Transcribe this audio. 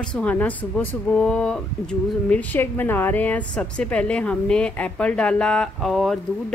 सुहाना सुबह सुबह juice milk shake बना रहे हैं। सबसे पहले हमने एप्पल डाला और दूध।